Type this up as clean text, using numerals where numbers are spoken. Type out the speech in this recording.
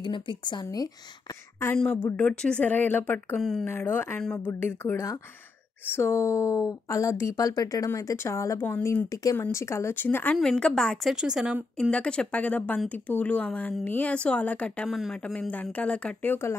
దిగిన పిక్స్ అన్నీ. అండ్ మా బుడ్డోడు చూసారా ఎలా పట్టుకొని ఉన్నాడో, అండ్ మా బుడ్డిది కూడా. సో అలా దీపాలు పెట్టడం అయితే చాలా బాగుంది, ఇంటికే మంచి కళ వచ్చింది. అండ్ వెనుక బ్యాక్ సైడ్ చూసారా, ఇందాక చెప్పా కదా బంతి పూలు అవన్నీ, సో అలా కట్టామన్నమాట మేము దానికి. అలా కట్టి ఒక